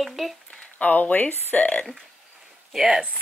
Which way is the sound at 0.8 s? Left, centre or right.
Left.